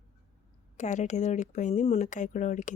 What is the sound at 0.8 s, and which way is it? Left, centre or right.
Speech, left.